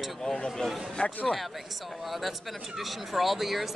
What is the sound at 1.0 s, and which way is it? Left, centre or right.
Speech, left.